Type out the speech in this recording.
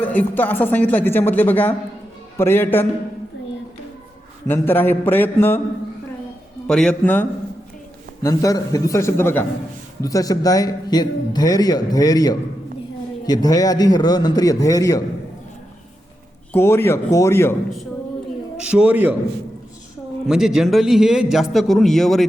युक्त असा सांगितला. त्याच्यामधले बघा, पर्यटन, नंतर आहे प्रयत्न, प्रयत्न. नंतर हे दुसरा शब्द बघा, दुसरा शब्द आहे हे धैर्य, धैर्य. हे धय आधी, हे र नंतर हे धैर्य. कोर्य, कोर्य, शौर्य. म्हणजे जनरली हे जास्त करून यवर.